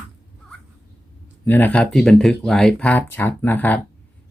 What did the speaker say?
เนี่ยนะครับที่บันทึกไว้ภาพชัดนะครับ